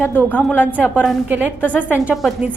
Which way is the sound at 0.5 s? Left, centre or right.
Right.